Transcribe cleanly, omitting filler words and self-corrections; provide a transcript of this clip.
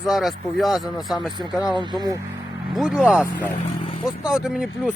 Зараз пов'язана саме з цим каналом, тому, будь ласка, поставте мені плюс.